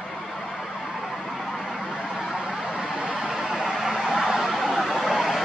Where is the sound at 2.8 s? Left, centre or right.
Right.